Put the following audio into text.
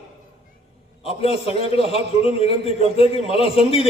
आपल्या सगळ्याकडे हात जोडून विनंती करते की मला संधी.